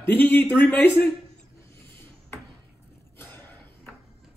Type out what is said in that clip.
Did he eat 3, Mason?